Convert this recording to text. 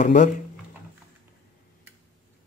Murmur.